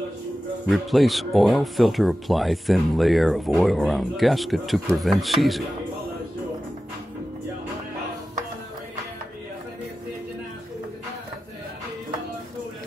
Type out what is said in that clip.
Replace oil filter. Apply thin layer of oil around gasket to prevent seizing.